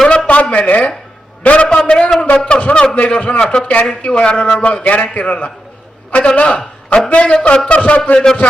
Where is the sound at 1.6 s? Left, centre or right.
Centre.